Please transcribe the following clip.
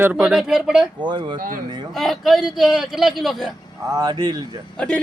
ફેર પડે? ફેર પડે? કોઈ વસ્તુ નહીં હો. આ કઈ રીતે, કેટલા કિલો છે? આ 2.5 લીટર. 2.5.